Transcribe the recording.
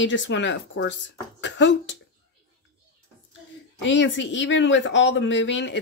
You just want to, of course, coat. And you can see even with all the moving,